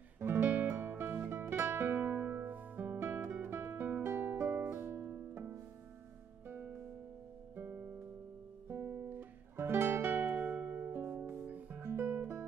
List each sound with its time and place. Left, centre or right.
0.2 s music: right
8.6 s guitar: right
11.2 s music: right
11.8 s music: right